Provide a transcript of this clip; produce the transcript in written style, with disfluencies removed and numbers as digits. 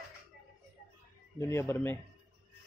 दुनिया भर में।